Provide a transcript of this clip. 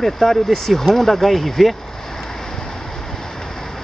Proprietário desse Honda HR-V.